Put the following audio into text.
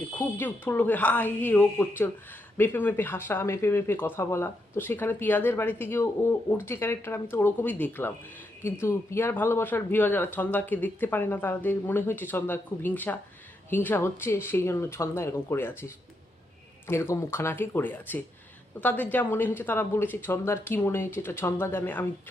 খুব যে উৎফুল্ল হয়ে হা হি হি ও করছে, মেপে মেপে হাসা, মেপে মেপে কথা বলা। তো সেখানে পিয়াদের বাড়িতে গিয়েও ওর যে ক্যারেক্টার আমি তো ওরকমই দেখলাম। কিন্তু পিয়ার ভালোবাসার ভিউয়ার যারা ছন্দাকে দেখতে পারে না, তাদের মনে হয়েছে ছন্দার খুব হিংসা হিংসা হচ্ছে, সেই জন্য ছন্দা এরকম করে আছে, এরকম মুখখানাকে করে আছে। তো তাদের যা মনে হয়েছে তারা বলেছে। ছন্দার কি মনে হয়েছে এটা ছন্দা জানে, আমি।